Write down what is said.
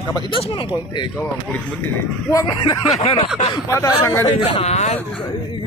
Kapag itaas mo ng konti, ikaw ang kulit mo din eh. Huwag mo na lang ano, matatanggalin yun.